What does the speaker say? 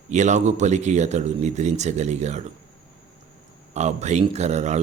ఎలాగో పలికి అతడు నిద్రించగలిగాడు. ఆ భయంకర రాళ్ల.